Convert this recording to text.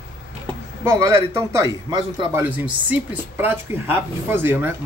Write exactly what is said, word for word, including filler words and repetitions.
Bom, galera, então tá aí. Mais um trabalhozinho simples, prático e rápido de fazer, né?